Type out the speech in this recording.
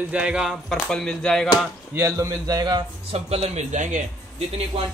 मिल जाएगा, पर्पल मिल जाएगा, येलो मिल जाएगा, सब कलर मिल जाएंगे। जितनी क्वांटिटी।